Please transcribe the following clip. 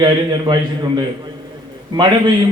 കാര്യം ഞാൻ വായിച്ചിട്ടുണ്ട്. മഴ പെയ്യും.